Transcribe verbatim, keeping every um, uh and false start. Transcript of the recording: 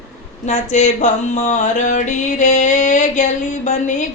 નાચે ભમરડી રે, ગેલી બની.